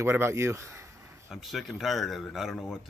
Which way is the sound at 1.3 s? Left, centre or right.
Centre.